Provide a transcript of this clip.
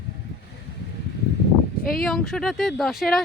এই অংশটাতে দশেরা।